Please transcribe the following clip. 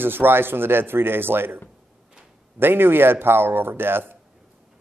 Rise from the dead 3 days later? They knew he had power over death.